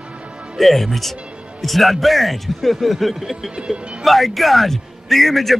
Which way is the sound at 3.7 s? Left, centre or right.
Right.